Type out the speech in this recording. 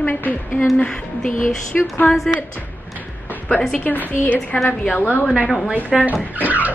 It might be in the shoe closet, but as you can see, it's kind of yellow and I don't like that.